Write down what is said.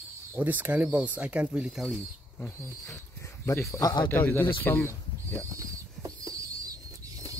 Oh, these cannibals, I can't really tell you. But I'll tell you, this is from... Yeah.